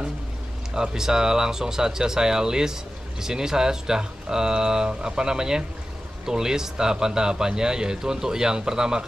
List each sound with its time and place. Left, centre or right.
0.7 s speech: centre